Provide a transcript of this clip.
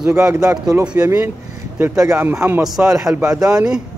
الزقاق ذاك تلف يمين تلتقى عن محمد صالح البعداني.